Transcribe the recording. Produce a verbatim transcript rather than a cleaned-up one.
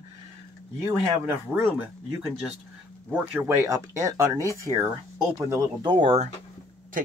You have enough room, you can just work your way up in, underneath here, open the little door, take